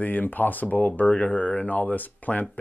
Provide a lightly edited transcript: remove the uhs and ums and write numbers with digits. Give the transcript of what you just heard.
The Impossible Burger and all this plant.